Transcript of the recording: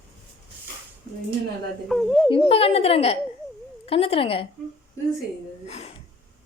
இன்னும் நல்லா தெரியும். இப்போ கண்ணை திறங்க, கண்ணை திறங்க. இது செய்யுது.